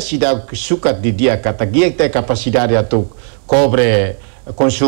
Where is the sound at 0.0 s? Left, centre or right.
Left.